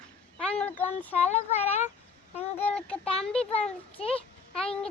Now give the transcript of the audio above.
நான் உங்களுக்கு ஒன்று சொல்ல போகிறேன். எங்களுக்கு தம்பி வந்துச்சு. நான் இங்கே.